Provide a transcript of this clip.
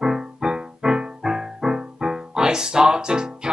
I started.